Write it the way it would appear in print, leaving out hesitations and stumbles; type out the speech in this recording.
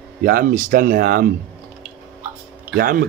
يا عم استنى يا عم، يا عم.